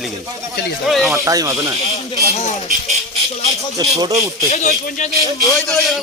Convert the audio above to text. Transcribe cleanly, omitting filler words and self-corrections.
আমার টাইম আছে না, টোটো উঠতে।